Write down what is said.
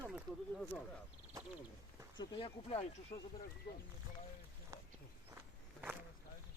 Мишко, тоді до завтра. Добре. Що, то я купляю, чи що забереш додому?